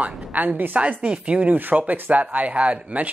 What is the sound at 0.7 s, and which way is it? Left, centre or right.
Speech, right.